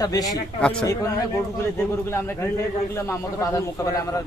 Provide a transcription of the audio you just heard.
বেশি। আচ্ছা। এই কারণে গরুগুলো, যে গরুগুলো আমরা কিনছি, এই গরুগুলো মামত বাজার মোকাবেলা আমরা।